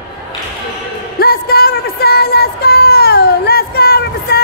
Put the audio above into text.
Let's go, Riverside! Let's go! Let's go, Riverside!